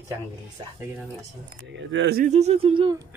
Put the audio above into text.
Siyang Lisa. Lagyan namin asin. Asin.